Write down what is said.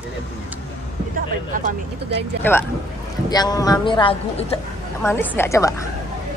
Itu apa, Mi? Itu ganja. Coba. Yang Mami ragu itu manis nggak coba?